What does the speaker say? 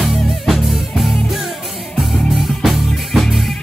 (no speech)